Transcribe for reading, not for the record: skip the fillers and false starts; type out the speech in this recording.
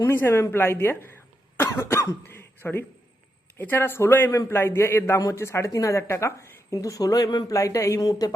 19 mm ply দিয়ে, sorry, এছাড়া 16 mm ply দিয়ে এর দাম হচ্ছে 3500 টাকা। কিন্তু 16 mm প্লাইটা এই মুহূর্তে।